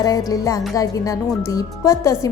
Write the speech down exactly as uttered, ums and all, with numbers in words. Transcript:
ಇರಲಿಲ್ಲ. ಹಂಗಾಗಿ ನಾನು ಒಂದು ಇಪ್ಪತ್ತು ಹಸಿ.